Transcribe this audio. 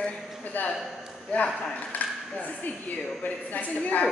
For the halftime. Yeah. It's just a U, but it's nice to practice.